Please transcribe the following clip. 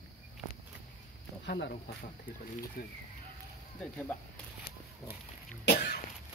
Hala rong pha pha the pa ni. Dei the ba.